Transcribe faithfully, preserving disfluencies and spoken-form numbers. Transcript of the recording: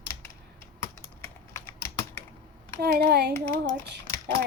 Dawaj, dawaj, no chodź. Dawaj.